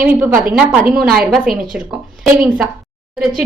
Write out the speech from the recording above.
சேமிப்பு பார்த்தீங்கன்னா 13,000 ரூபாய் சேமிச்சிருக்கோம் சேவிங்ஸா. ஒரு.